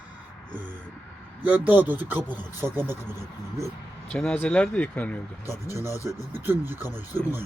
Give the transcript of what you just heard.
Yani daha doğrusu kap olarak, saklama kabı olarak kullanılıyor. Cenazeler de yıkanıyordu. Tabii cenaze, bütün yıkama işleri buna.